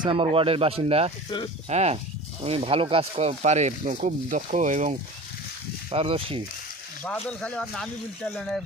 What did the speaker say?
নম্বর ওয়ার্ডের বাসিন্দা। হ্যাঁ, উনি ভালো কাজ পারে, খুব দক্ষ এবং পারদর্শী। বাদল খালি আর নামই বলতে পারলো না।